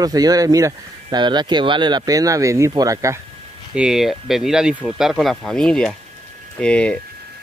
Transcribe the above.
Señores, mira, la verdad que vale la pena venir por acá, venir a disfrutar con la familia.